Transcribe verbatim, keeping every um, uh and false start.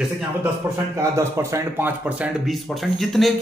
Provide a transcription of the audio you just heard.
जैसे कि यहाँ पर दस परसेंट का दस परसेंट, पांच परसेंट, बीस परसेंट, जितने।